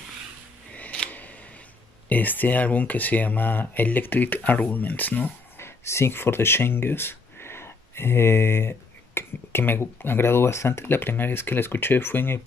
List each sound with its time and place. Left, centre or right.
2.0 s speech: left
5.6 s speech: left
10.9 s speech: left